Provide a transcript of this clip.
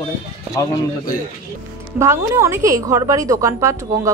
ভাঙনে অনেকেই ঘরবাড়ি, দোকানপাট গঙ্গা।